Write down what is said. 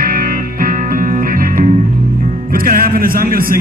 What's going to happen is I'm going to sing.